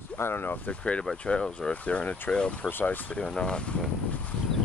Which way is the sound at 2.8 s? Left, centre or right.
Left.